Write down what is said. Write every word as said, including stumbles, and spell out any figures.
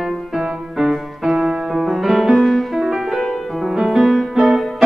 (no speech)